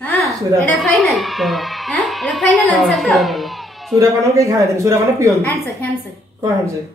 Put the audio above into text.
ହଁ, ଏଟା ଫାଇନାଲ? ହଁ, ଏଟା ଫାଇନାଲ ଆନ୍ସର ତ? ସୁରାପାନ କେହି ଖାଆନ୍ତିନି, ସୁରାପାନ ପିଅନ୍ତି। Handshake, handshake. କଣ ହ୍ୟାଣ୍ଡସେକ୍?